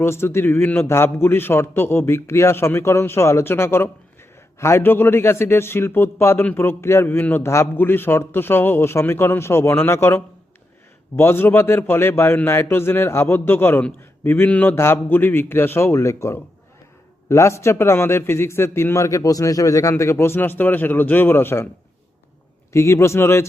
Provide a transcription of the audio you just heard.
প্রস্তুতির বিভিন্ন ধাপগুলি শর্ত ও বিক্রিয়া সমীকরণ সহ আলোচনা করো। হাইড্রোক্লোরিক অ্যাসিডের শিল্প উৎপাদন প্রক্রিয়ার বিভিন্ন ধাপগুলি শর্তসহ ও সমীকরণ সহ বর্ণনা করো। বজ্রপাতের ফলে বায়ুর নাইট্রোজেনের আবদ্ধকরণ বিভিন্ন ধাপগুলি বিক্রিয়া সহ উল্লেখ করো। লাস্ট চ্যাপ্টার আমাদের ফিজিক্সের 3 মার্কের প্রশ্ন হিসেবে যেখান থেকে প্রশ্ন আসতে পারে সেটা হলো জৈব রসায়ন। কী কী প্রশ্ন রয়েছে?